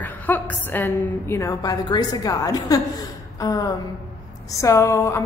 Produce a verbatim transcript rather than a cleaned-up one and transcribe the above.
Hooks and, you know, by the grace of God. um, so I'm